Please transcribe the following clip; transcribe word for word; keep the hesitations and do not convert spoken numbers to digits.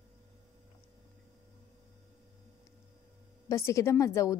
بس كده، ما تزودوش.